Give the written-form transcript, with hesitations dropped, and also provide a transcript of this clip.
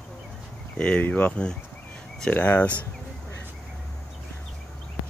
Yeah, we walking to the house.